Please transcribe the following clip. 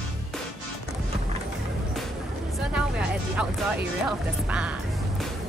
So now we are at the outdoor area of the spa.